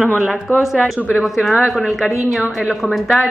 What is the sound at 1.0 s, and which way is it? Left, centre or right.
Speech, right.